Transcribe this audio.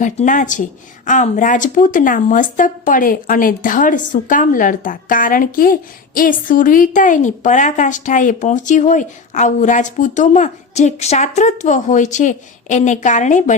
ઘટના છે. આમ રાજપૂતના મસ્તક પડે અને ધડ સુકામ લડતા? કારણ કે એ સુરવીરતા એની પરાકાષ્ઠાએ પહોંચી હોય. આવું રાજપૂતોમાં જે ક્ષાત્રત્વ હોય છે એને કારણે.